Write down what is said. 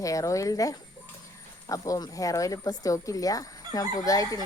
Hair ഓയിലിന്റെ. അപ്പം hair oil ഇപ്പോൾ സ്റ്റോക്കില്ല. ഞാൻ പുതുതായിട്ട്.